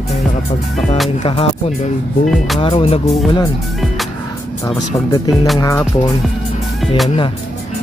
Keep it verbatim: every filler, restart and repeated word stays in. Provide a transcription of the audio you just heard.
Tayo nakapagpakain kahapon dahil buong araw nag-uulan. Tapos pagdating ng hapon, ayan na.